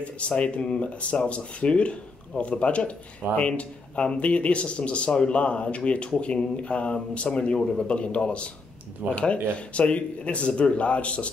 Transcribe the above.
Saved themselves a third of the budget. Wow. And their systems are so large, we are talking somewhere in the order of $1 billion. Wow. Okay? Yeah. So this is a very large system.